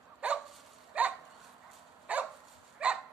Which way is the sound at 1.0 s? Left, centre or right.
Centre.